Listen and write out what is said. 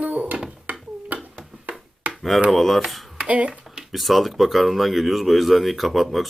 Merhabalar. Evet. Biz Sağlık Bakanlığı'ndan geliyoruz. Bu eczaneyi kapatmak